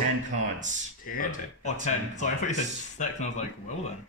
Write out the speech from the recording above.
10 cards. 10? Oh, 10. Oh, 10. Sorry, I thought you said 6 and I was like, well then.